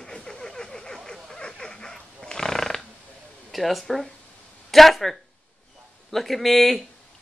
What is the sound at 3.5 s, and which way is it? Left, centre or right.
Speech, centre.